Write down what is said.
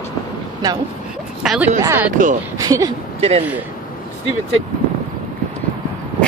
No. I look bad. So cool. Get in there. Steven, take.